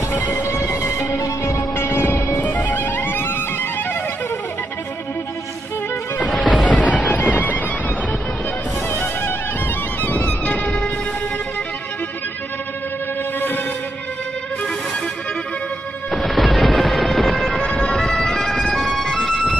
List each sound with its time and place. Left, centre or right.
0.2 s music: left
0.7 s music: left
2.3 s music: left
6.2 s music: centre
6.8 s music: left
7.2 s music: left
8.9 s music: left
10.0 s music: left
16.1 s music: centre